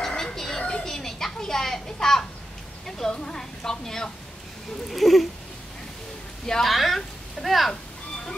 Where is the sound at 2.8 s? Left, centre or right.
Centre.